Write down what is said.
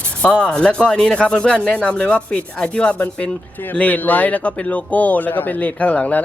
อ๋อแล้วก็อันนี้นะครับเพื่อนๆแนะนำเลยว่าปิดไอ้ที่ว่ามันเป็นเลดไว้แล้วก็เป็นโลโก้แล้วก็เป็นเลดข้างหลังนะ